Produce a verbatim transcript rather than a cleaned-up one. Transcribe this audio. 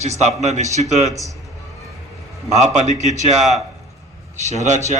स्थापना निश्चितच महापालिकेच्या शहराच्या.